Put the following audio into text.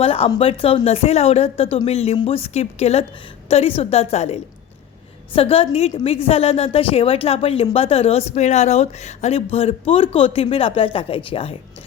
मला आंबट चव नसेल आवडत तर तुम्ही लिंबू स्किप केलं तरीसुद्धा चालेल. सगळं नीट मिक्स झाल्यानंतर शेवटला आपण लिंबाचा रस पिणार आहोत आणि भरपूर कोथिंबीर आपल्याला टाकायची आहे.